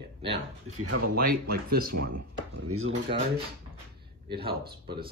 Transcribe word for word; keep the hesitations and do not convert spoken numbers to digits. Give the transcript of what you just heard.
Now, if you have a light like this one, one of these little guys, it helps, but it's